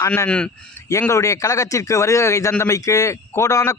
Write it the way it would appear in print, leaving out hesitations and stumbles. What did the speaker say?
அண்ணன் எங்களுடைய கழகத்திற்கு வருகை தந்தமைக்கு கோடான.